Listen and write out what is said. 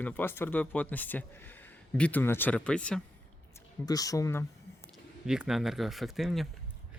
Пінопласт твердої плотності, бітумна черепиця безшумна, вікна енергоефективні.